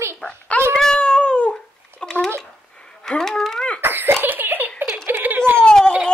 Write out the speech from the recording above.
Oh no!